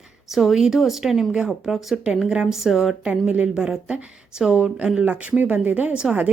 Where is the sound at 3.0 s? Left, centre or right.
Right.